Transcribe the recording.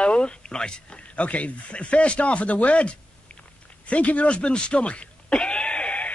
Right. OK, first half of the word. Think of your husband's stomach.